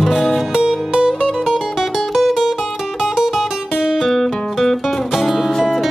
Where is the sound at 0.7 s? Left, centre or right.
Centre.